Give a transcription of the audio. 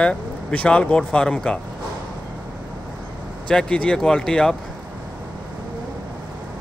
है विशाल goat farm का। Check कीजिए क्वालिटी आप।